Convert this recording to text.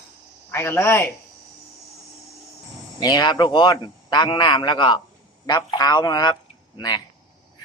ไปกันเลย นี่ครับทุกคน ตั้งน้ำแล้วก็ดับคาวมาครับนะ